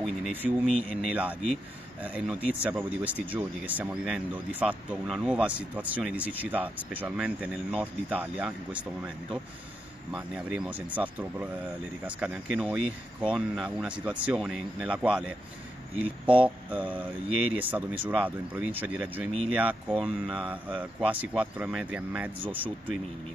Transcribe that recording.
Quindi nei fiumi e nei laghi. È notizia proprio di questi giorni che stiamo vivendo di fatto una nuova situazione di siccità, specialmente nel nord Italia in questo momento, ma ne avremo senz'altro le ricascate anche noi, con una situazione nella quale il Po ieri è stato misurato in provincia di Reggio Emilia con quasi 4,5 metri sotto i minimi.